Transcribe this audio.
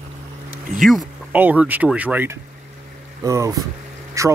You've all heard stories, right, of Charlie.